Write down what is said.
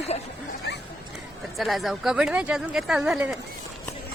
तर चला जाऊ. कबड्डी मॅच अजून काही चालू झाले नाही.